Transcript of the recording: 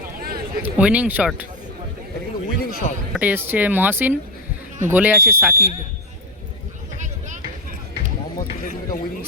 Winning shot, এটা কিন্তু winning shot. শটে এসছে মহাসিন, গোলে আছে সাকিব। মোহাম্মদপুরের কিন্তু একটা উইনিং।